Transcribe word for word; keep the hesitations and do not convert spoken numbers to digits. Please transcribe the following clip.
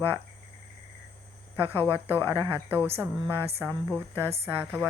วะ ภะคะวะโตอะระหะโตสัมมาสัมพุทธัสสะทว